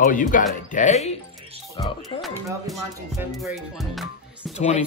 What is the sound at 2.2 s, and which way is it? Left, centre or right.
Music, centre.